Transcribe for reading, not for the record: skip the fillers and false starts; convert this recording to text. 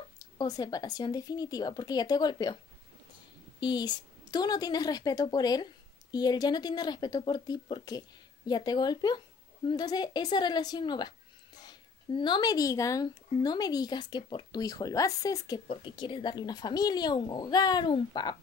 O separación definitiva, porque ya te golpeó. Y tú no tienes respeto por él y él ya no tiene respeto por ti porque ya te golpeó. Entonces esa relación no va. No me digas que por tu hijo lo haces, que porque quieres darle una familia, un hogar, un papá.